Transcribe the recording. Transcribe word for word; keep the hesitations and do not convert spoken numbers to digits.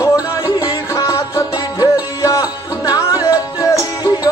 ہونا ہی خاک دی ڈھیریا نالے تیری۔